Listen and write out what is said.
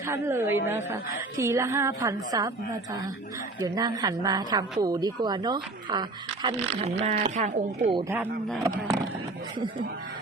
ท่านเลยนะคะ ทีละ5,000 sub นะคะ เดี๋ยวนั่งหันมาทางปู่ดีกว่าเนาะค่ะ ท่านหันมาทางองค์ปู่ท่านนะคะ